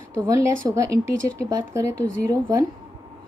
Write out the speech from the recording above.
तो 1 लेस होगा। इंटीजर की बात करें तो 0 1।